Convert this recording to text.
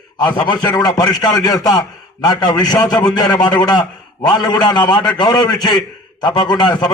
ఆ సమస్యను కూడా పరిష్కారం చేస్తా, నాకు ఆ విశ్వాసం ఉంది అనే మాట కూడా వాళ్ళు కూడా నా మాట గౌరవం ఇచ్చి తప్పకుండా.